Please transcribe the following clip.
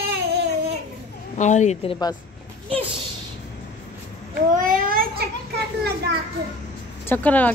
आ रही है तेरे पास। ओए ओए, चक्कर लगा के। चक्कर लगा।